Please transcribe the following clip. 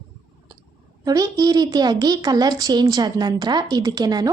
ನೋಡಿ, ಈ ರೀತಿಯಾಗಿ ಕಲರ್ ಚೇಂಜ್ ಆದ ನಂತರ ಇದಕ್ಕೆ ನಾನು